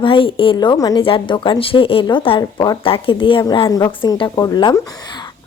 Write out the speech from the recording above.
ভাই এলো, মানে যার দোকান সে এলো, তারপর তাকে দিয়ে আমরা আনবক্সিংটা করলাম।